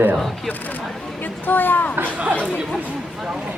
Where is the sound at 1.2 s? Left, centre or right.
Left.